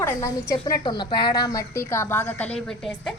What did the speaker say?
కూడా ఇందాక మీకు చెప్పినట్టున్న పేడ మట్టి బాగా కలిపి పెట్టేస్తే.